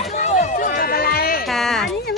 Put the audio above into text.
สู้กับอะไร ค่ะ